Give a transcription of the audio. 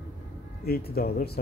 $80.